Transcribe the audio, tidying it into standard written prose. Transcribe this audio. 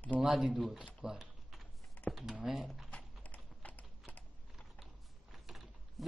De um lado e do outro, claro. Não é?